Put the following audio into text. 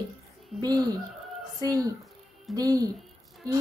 B C D E.